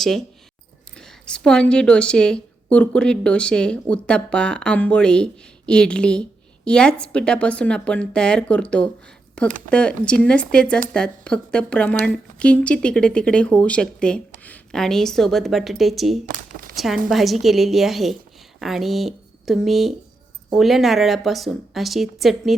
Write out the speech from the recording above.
Spongy डोसे, कुरकुरीत डोसे, उत्तप्पा, आंबोळी, इडली याच पिठापासून आपण तयार करतो. फक्त जिन्नस तेच असतात, फक्त प्रमाण किंचित इकडे तिकडे होऊ शकते. आणि सोबत बटाट्याची छान भाजी केलेली आहे. आणि तुम्ही ओल्या नारळापासून अशी चटणी.